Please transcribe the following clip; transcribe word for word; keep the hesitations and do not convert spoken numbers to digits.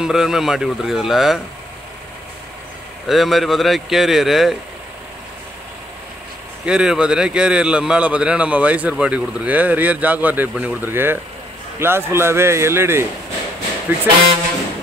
மிரருமே மாட்டி கொடுத்துருக்கு இதில். அதே மாதிரி பார்த்தீங்கன்னா கேரியரு கேரியர் பார்த்தீங்கன்னா கேரியரில் மேலே பார்த்தீங்கன்னா நம்ம வைசர் பாட்டி கொடுத்துருக்கு. Rear Jaguar type பண்ணி கொடுத்துருக்கு. கிளாஸ் ஃபுல்லாகவே எல்இடி ஃபிக்ஸட்.